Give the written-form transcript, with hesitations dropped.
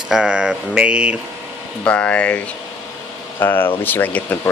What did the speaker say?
Made by, let me see if I can get the